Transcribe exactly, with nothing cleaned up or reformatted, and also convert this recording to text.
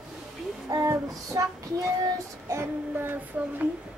Um, zakjes en uh, van.